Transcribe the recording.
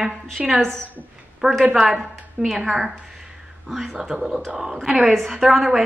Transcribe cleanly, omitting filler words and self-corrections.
She knows we're good vibe, me and her. Oh, I love the little dog. Anyways, they're on their way.